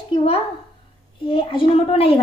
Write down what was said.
किंवा हे अजिनोमोटो नाही.